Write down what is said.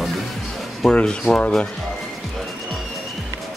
Where are they?